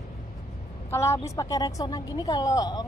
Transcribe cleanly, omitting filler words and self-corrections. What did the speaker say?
Kalau habis pakai Rexona gini, kalau